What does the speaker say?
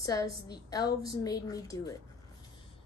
Says, "The elves made me do it."